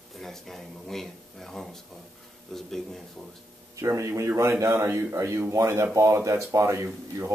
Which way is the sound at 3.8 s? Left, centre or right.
Right.